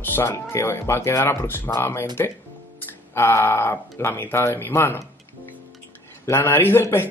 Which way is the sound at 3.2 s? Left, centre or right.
Left.